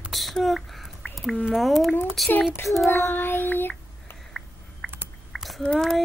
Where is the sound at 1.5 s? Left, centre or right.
Centre.